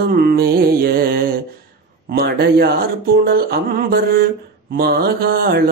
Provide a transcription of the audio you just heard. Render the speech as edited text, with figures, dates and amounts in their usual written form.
மேய மடையார் புனல் அம்பர் மாகாள.